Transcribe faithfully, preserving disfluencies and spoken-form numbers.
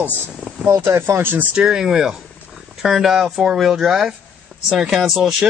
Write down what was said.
Multi-function steering wheel, turn dial four-wheel drive, center console shift.